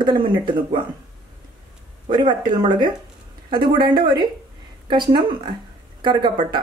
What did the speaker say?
കൂടുതൽ മുന്നിട്ട് നിൽക്കുക. ഒരു വറ്റൽമുളക്, അതുകൂടാണ്ട് ഒരു കഷ്ണം കറുകപ്പട്ട.